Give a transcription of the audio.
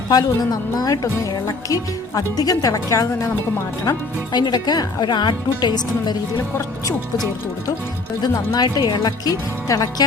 പാലും ഒന്ന് നന്നായിട്ടൊന്ന് ഇളക്കി അധികം തിളയ്ക്കാതെ തന്നെ നമുക്ക് മാറ്റണം. അതിനിടയ്ക്ക് ഒരു add to taste എന്നുള്ള രീതിയിൽ കുറച്ച് ഉപ്പ് ചേർത്ത് കൊടുത്തു. ഇത് നന്നായിട്ട് ഇളക്കി തിളയ്ക്കാൻ.